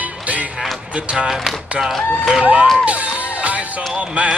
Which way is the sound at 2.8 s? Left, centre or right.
Right.